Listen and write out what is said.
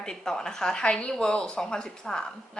ติดต่อนะคะ Tiny World 2013